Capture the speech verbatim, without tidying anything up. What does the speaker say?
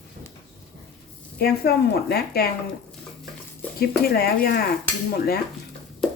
แกงส้มหมดแล้วแกง คลิปที่แล้วย่ากินหมดแล้ว